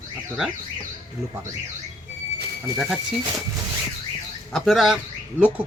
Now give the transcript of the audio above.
আপনারা এগুলো পাবেন। আমি দেখাচ্ছি, আপনারা লক্ষ্য।